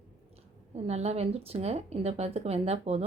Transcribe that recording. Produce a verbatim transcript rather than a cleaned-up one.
நல்லா வெந்துடுச்சுங்க. இந்த பதத்துக்கு வெந்தால் போதும்.